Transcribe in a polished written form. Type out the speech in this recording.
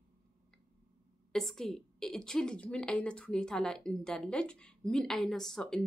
እስኪ እቺ ልጅ ምን አይነት ሁኔታ ላይ እንዳለች፣ ምን አይነት ሰው።